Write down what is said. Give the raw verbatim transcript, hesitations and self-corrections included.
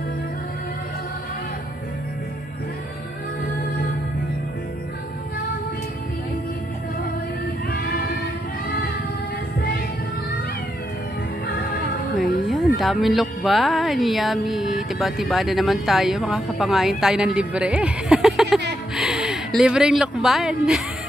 Ayan, daming lukban. Yummy. Tiba-tiba na naman tayo. Makakapangain tayo ng libre. Libreng lukban.